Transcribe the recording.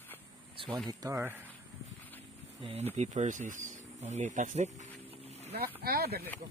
It's 1 hectare. And the papers is only tax deck. Na, dali ko.